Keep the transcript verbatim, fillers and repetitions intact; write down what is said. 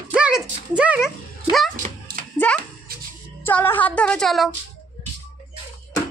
যা যা যা যা, চলো হাত ধরে চলো।